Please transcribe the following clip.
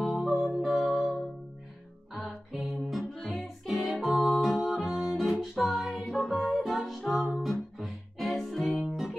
Wunder. A Kindl ist geboren im Stall bei der Stadt. Es liegt.